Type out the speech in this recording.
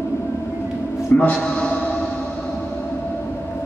Must.